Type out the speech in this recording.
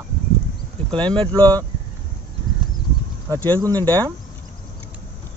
ఈ క్లైమేట్లో అలా చేసుకుని తింటే.